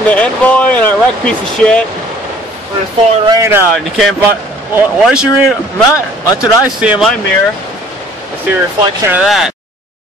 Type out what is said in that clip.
The Envoy and that wreck piece of shit. When it's pouring rain out and you can't find. What is your Matt? That's what I see in my mirror. I see a reflection of that.